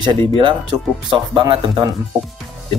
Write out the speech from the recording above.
Bisa dibilang cukup soft banget teman-teman, empuk. Jadi